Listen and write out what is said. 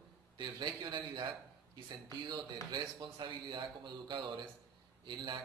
de regionalidad y sentido de responsabilidad como educadores en la